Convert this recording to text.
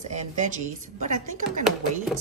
And veggies, but I think I'm gonna wait.